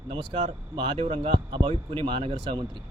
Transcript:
नमस्कार, महादेव रंगा, अभाविप पुणे महानगर सहमंत्री.